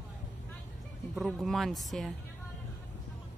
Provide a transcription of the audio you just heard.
Бругмансия.